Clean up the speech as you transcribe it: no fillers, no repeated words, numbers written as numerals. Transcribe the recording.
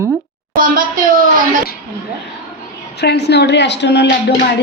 9 9. Friends ನೋಡ್ರಿ, ಅಷ್ಟೂ ಲಡ್ಡು ಮಾಡಿ.